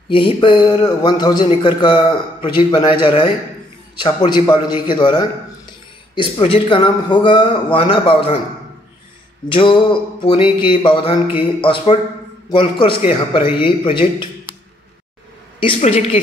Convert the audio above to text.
यहीं पर 1000 एकड़ का प्रोजेक्ट बनाया जा रहा है शापूरजी पालोनजी के द्वारा। इस प्रोजेक्ट का नाम होगा वाना बावधान, जो पुणे के बावधान के Oxford golf course के यहाँ पर है ये प्रोजेक्ट। इस प्रोजेक्ट के।